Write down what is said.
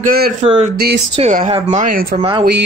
Good for these two. I have mine for my Wii